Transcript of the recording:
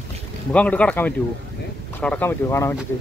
നമുക്ക് അങ്ങോട്ട് കടക്കാൻ പറ്റുമോ? കടക്കാൻ പറ്റുമോ കാണാൻ വേണ്ടിയിട്ട്?